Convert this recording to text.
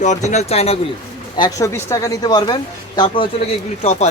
Original চায়নাগুলি 120 টাকা নিতে পারবেন। তারপর হচ্ছে গিয়ে এগুলি টপার।